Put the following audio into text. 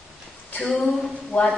To what